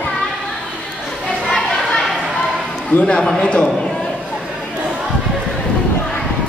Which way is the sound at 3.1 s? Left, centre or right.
Centre.